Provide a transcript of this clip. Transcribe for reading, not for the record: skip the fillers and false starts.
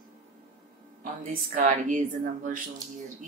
On this card, yes, the number shown here.